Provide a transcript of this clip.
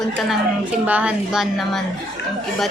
Punta ng simbahan, van naman. Yung iba.